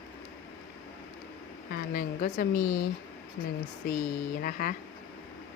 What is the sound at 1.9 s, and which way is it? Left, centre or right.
Speech, left.